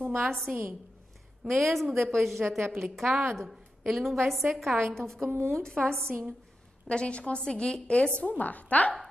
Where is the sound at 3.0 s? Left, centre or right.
Centre.